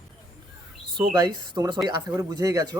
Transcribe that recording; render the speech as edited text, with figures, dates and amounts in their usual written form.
So guys, তোমরা সবাই আশা করি বুঝেই গেছো।